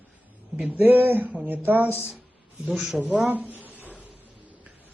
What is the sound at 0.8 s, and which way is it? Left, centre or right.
Speech, right.